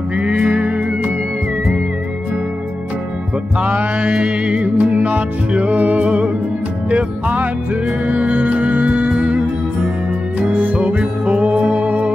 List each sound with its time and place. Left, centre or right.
0.1 s music: right
3.5 s music: right
10.6 s music: right